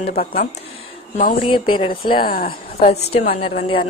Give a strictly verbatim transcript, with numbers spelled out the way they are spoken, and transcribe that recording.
வந்து பார்க்கலாம். மௌரிய பேரரசில் ஃபர்ஸ்ட் மன்னர் வந்து யாருன்னா